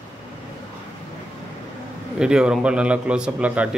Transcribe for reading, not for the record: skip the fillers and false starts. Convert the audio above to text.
Video ரொம்ப நல்லா க்ளோஸ்அப்பில் காட்டி.